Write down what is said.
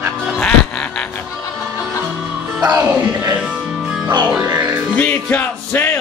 Oh, yes. Oh, yes. You mean you can't sail?